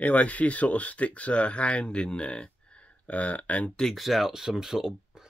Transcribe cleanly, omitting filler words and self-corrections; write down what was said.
Anyway, she sort of sticks her hand in there and digs out some sort of